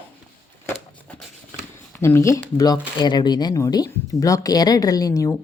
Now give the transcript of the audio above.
ನಮಗೆ ಬ್ಲಾಕ್ 2 ಇದೆ ನೋಡಿ. ಬ್ಲಾಕ್ 2ರಲ್ಲಿ ನೀವು